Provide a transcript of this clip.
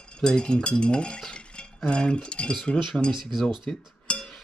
Plating removed and the solution is exhausted.